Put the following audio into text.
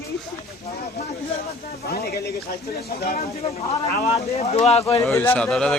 ওই সাদাটা।